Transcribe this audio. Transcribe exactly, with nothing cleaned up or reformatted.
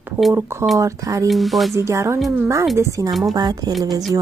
پرکارترین بازیگران مرد سینما و تلویزیون.